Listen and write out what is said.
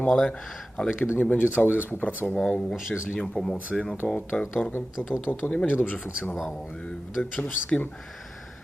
Ale kiedy nie będzie cały zespół pracował, łącznie z linią pomocy, no to nie będzie dobrze funkcjonowało. Przede wszystkim.